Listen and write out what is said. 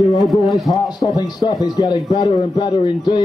Year-old boys, heart-stopping stuff is getting better and better indeed.